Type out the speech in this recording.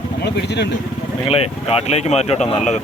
നമ്മൾ പിടിച്ചിട്ടുണ്ട്. നിങ്ങളെ കാട്ടിലേക്ക് മാറ്റോട്ടോ നല്ലത്.